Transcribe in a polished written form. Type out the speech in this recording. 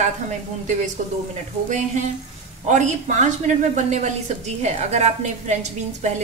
साथ हमें भूनते हुए इसको 2 मिनट हो गए हैं और ये 5 मिनट में बनने वाली सब्जी है। अगर आपने फ्रेंच बीन्स पहले